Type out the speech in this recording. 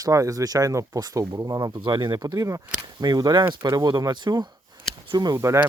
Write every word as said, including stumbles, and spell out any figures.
Йшла, звичайно, по стовбуру. Вона нам тут взагалі не потрібна. Ми її удаляємо з переводом на цю. Цю ми удаляємо.